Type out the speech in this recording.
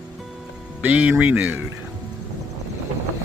Being renewed.